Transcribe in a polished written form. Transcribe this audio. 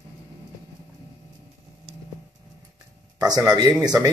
Pásenla bien, mis amigos.